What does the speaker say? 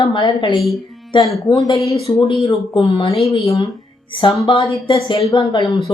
மலர்களை தன் கூந்தலில் சூடியிருக்கும் மனைவியும் சம்பாதித்த செல்வங்களும்.